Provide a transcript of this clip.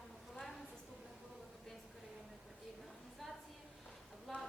Миколаївна, заступник голови Хотинської районної партійної організації,